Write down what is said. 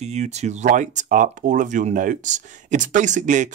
you to write up all of your notes. It's basically a